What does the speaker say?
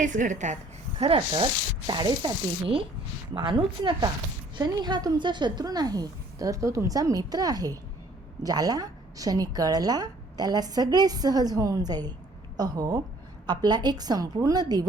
घडतात. खरं तर साडेसातीही मानूच नका. शनी हा तुमचा शत्रू नाही, तर तो तुमचा मित्र आहे. ज्याला शनी कळला त्याला सगळे सहज होऊन जाईल. अहो, आपला एक संपूर्ण दिवस.